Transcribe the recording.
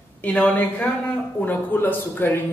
Inaonekana unakula sukari.